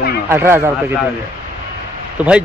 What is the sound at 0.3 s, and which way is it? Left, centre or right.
Speech, centre.